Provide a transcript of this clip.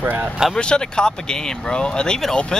We're out. I'm just trying to cop a game, bro. Are they even open?